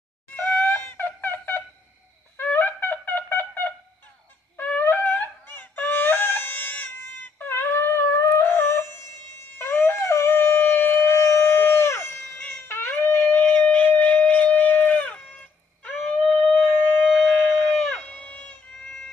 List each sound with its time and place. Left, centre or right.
0.4 s wind instrument: left
9.6 s dog: left
10.0 s shofar: left; by 17.1 s centre
17.2 s a sound: centre
18.0 s shofar: left